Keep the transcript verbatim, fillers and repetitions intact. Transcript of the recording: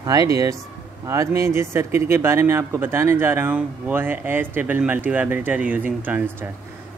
हाय dears, आज मैं जिस सर्किट के बारे में आपको बताने जा रहा हूँ वो है astable multivibrator using transistor.